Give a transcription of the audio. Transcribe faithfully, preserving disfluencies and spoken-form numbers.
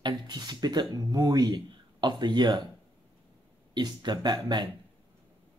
Anticipated movie of the year is The Batman.